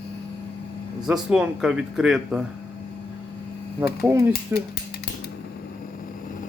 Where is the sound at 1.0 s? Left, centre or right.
Centre.